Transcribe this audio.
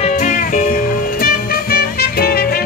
(no speech)